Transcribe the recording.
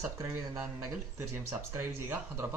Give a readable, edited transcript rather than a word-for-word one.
Subscribe ചെയ്തിട്ടുണ്ടെങ്കിൽ തീർച്ചയായും subscribe ചെയ്യുക. അതോടൊപ്പം.